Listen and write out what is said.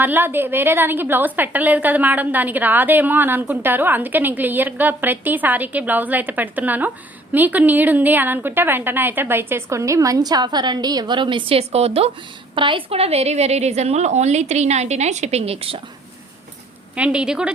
మళ్ళీ వేరే దానికి బ్లౌజ్ పెట్టలేదు కదా మేడం, దానికి రాదేమో అని అనుకుంటారు. అందుకే నేను క్లియర్గా ప్రతి సారీకి బ్లౌజ్లు అయితే పెడుతున్నాను. మీకు నీడ్ ఉంది అని అనుకుంటే వెంటనే అయితే బై చేసుకోండి. మంచి ఆఫర్ అండి, ఎవరు మిస్ చేసుకోవద్దు. ప్రైస్ కూడా very very reasonable, only 399, shipping extra. And ఇది కూడా.